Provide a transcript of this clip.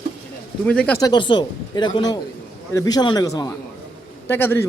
তুমি যে কাজটা করছো এটা বিশাল অন্যায় করছো মামা। টাকা জিনিস।